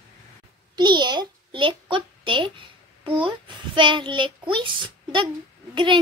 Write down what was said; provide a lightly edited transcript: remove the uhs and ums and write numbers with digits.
Plier les côtés pour faire les cuisses de.